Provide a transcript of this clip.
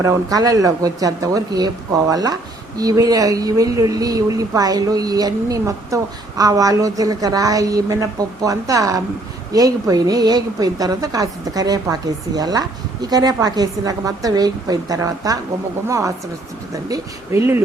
Brown కలర్లోకి వచ్చేంత వరకు వేపుకోవాలా. ఈ వెల్లుల్లి, ఉల్లిపాయలు ఇవన్నీ మొత్తం ఆవాలు, జీలకర్ర, ఈ మినపప్పు అంతా వేగిపోయినాయి. వేగిపోయిన తర్వాత కాసింత కరివేపాకు వేసేయాల. ఈ కరివేపాకు వేసినాక మొత్తం వేగిపోయిన తర్వాత గుమ్మ గుమ్మ వాసన వస్తుంటుందండి. వెల్లుల్లి.